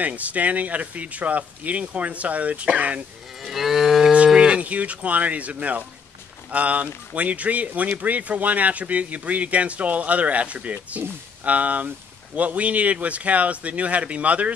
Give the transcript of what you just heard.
Standing at a feed trough, eating corn silage, and excreting huge quantities of milk. When you breed for one attribute, you breed against all other attributes. What we needed was cows that knew how to be mothers.